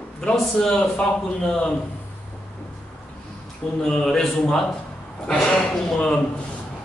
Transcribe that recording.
Vreau să fac un rezumat, așa cum